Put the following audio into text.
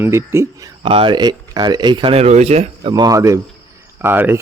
মন্দিরটি। আর এইখানে রয়েছে মহাদেব। আর।